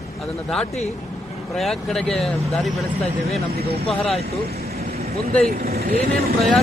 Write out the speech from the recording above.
ಅದನ್ನು ದಾಟಿ ಪ್ರಯಾಗ್ ಕಡೆಗೆ ದಾರಿ ಬೆಳೆಸ್ತಾ ಇದ್ದೇವೆ. ನಮ್ಗೀಗ ಉಪಹಾರ ಆಯಿತು. ಮುಂದೆ ಏನೇನು ಪ್ರಯಾಗ್.